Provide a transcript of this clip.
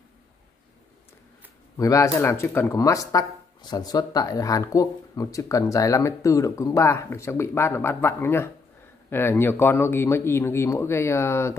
13 sẽ làm chiếc cần của Mastech, sản xuất tại Hàn Quốc, một chiếc cần dài 5m4, độ cứng 3, được trang bị bát là bát vặn nhá. Đây là nhiều con nó ghi make in, nó ghi mỗi cái.